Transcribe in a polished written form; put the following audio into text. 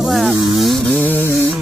Lap.